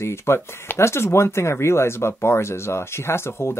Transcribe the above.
But that's just one thing I realized about Barz is she has to hold